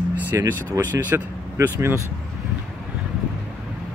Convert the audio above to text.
70-80 плюс-минус.